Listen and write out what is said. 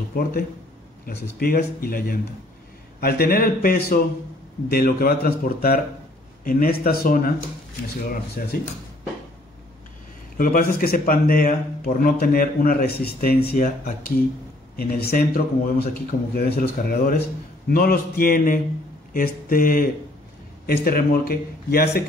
Soporte, las espigas y la llanta. Al tener el peso de lo que va a transportar en esta zona, si lo van a hacer así, lo que pasa es que se pandea por no tener una resistencia aquí en el centro, como vemos aquí, como que deben ser los cargadores. No los tiene este remolque y hace que